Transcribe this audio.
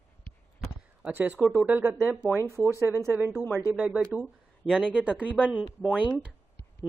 अच्छा, इसको टोटल करते हैं 0.4772 मल्टीप्लाइड बाई 2, यानी कि तकरीबन.